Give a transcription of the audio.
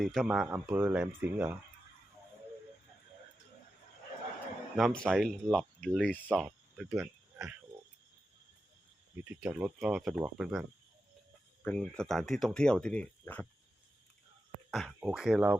ถ้ามาอำเภอแหลมสิงห์เหรอ น้ำใสหลับรีสอร์ทเพื่อนๆอ่ะ มีที่จอดรถก็สะดวกเพื่อนๆ เป็นสถานที่ท่องเที่ยวที่นี่นะครับ อ่ะโอเคเรา